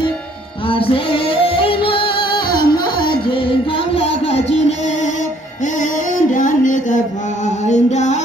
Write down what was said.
አርሴማ አማልጅን ከአምላካችን እንዳንጠፋ።